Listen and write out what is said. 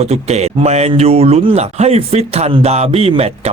รตุเกสแมนยูลุ้นหนักให้ฟิตทันดาร์บี้แมตช์กั